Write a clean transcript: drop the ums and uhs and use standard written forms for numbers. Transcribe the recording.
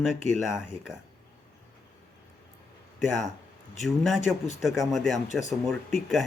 केला आहे का? त्या जीवनाच्या पुस्तकामध्ये आमच्यासमोर टिक आहे.